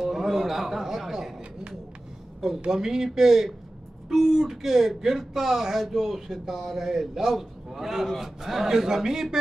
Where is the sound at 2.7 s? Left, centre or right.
Centre.